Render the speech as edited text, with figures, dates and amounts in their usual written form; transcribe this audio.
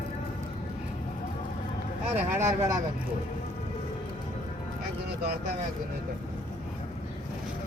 আরে হাড়ার বেড়াবেন কই? একজনে ধরতাম, একজনে।